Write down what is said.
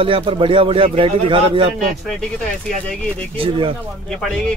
यहाँ पर बढ़िया बढ़िया वैरायटी दिखा रहे भैया आपको। नेक्स्ट वैरायटी की तो ऐसी आ जाएगी, ये देखिए जी भैया, ये पड़ेगी।